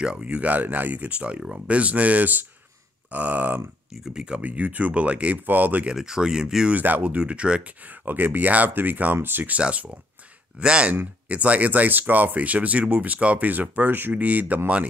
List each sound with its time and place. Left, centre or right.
0.0 s speech: right
4.1 s speech: centre
4.4 s speech: right
5.9 s speech: centre
6.7 s speech: right
7.0 s speech: right
7.8 s speech: right
9.5 s speech: right